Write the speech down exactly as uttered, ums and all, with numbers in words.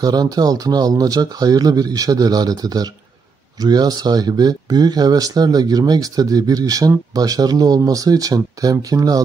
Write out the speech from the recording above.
garanti altına alınacak hayırlı bir işe delalet eder. Rüya sahibi büyük heveslerle girmek istediği bir işin başarılı olması için temkinli.